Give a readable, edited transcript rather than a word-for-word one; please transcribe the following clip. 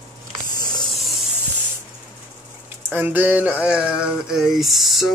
And then I have a